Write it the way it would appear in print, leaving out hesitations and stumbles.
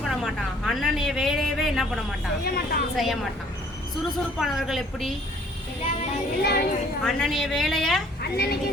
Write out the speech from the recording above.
பண்ண மாட்டான். அண்ணனைய வேலையவே என்ன பண்ண மாட்டான்? செய்ய மாட்டான். சுறுசுறுப்பானவர்கள் எப்படி? அண்ணனைய வேலைய.